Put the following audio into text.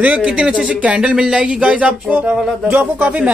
देखिए कितनी अच्छी अच्छी कैंडल मिल जाएगी गाइस आपको, जो आपको काफी।